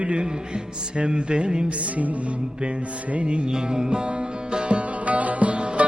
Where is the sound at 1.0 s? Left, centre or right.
Right.